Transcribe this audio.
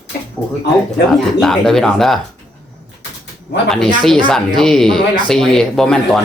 กูคือ เอา ติดตามเด้อพี่น้องเด้อ อันนี้ซีซั่นที่ 4 บ่แม่นตอน